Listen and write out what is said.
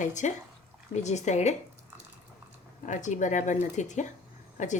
છે બીજી સાઈડે હજી બરાબર નથી થયા હજી.